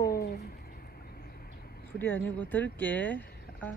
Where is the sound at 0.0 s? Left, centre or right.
Left.